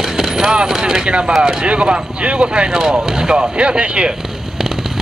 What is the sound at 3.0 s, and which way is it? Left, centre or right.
Speech, right.